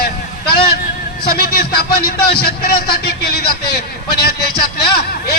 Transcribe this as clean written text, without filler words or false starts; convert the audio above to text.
कारण समिती स्थापन इथं शेतकऱ्यांसाठी केली जाते, पण या देशातल्या.